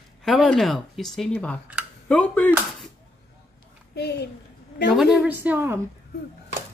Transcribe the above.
How about no? You stay in your box. Help me! No one ever saw him.